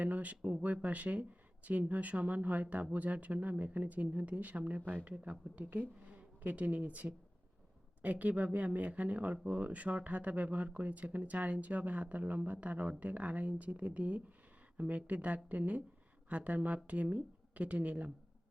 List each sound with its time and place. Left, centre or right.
0.0 s speech: right